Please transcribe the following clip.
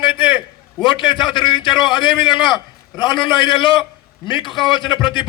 అయితే ఓట్లేసి ఆశీర్వదించారో అదేవిధంగా రానున్న 5 ఏళ్ళలో మీకు కావాల్సిన ప్రతి